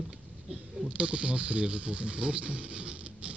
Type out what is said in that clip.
Вот так вот у нас режет. Вот он просто.